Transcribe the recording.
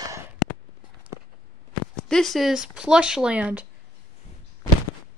This is Plushland.